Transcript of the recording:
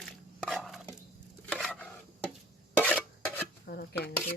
พอเราแกงที่